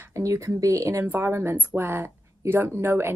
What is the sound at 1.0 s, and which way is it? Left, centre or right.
A woman's voice, right.